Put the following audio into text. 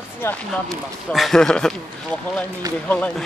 Chci nějaký mladý maso, prostě oholený, vyholený.